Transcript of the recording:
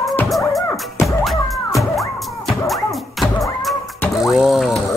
우와.